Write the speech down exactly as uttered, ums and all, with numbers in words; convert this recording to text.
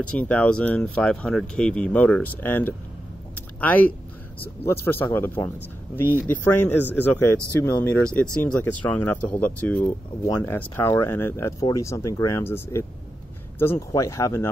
thirteen thousand five hundred K V motors. And I, so let's first talk about the performance. The, the frame is, is okay, it's two millimeters. It seems like it's strong enough to hold up to one S power, and it, at forty something grams, it doesn't quite have enough.